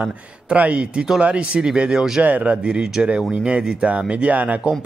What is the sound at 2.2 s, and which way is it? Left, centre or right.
Speech, right.